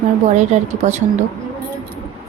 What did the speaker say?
আমার বরের আর কি পছন্দ।